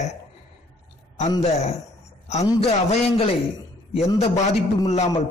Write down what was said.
அந்த அங்க அவயங்களை எந்த பாதிப்பும் இல்லாமல்.